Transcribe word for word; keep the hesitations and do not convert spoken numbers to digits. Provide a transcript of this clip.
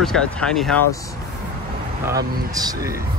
It's got a tiny house. Um, let's see.